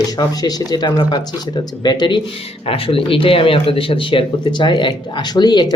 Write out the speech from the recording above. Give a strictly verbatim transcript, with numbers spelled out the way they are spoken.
সবশেষে যেটা আমরা পাচ্ছি সেটা হচ্ছে ব্যাটারি। আসলে এটাই আমি আপনাদের সাথে শেয়ার করতে চাই। আসলেই একটা।